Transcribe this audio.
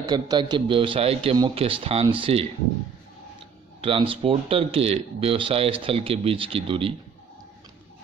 कर्ता के व्यवसाय के मुख्य स्थान से ट्रांसपोर्टर के व्यवसाय स्थल के बीच की दूरी।